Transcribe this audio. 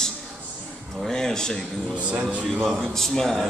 Or handshake. Who sent you, huh? Good smile.